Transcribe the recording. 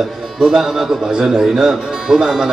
बुबा आमाको भजन होइन, बुबा आमालाई।